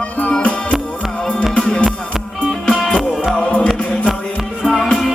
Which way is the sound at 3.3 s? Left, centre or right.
Left.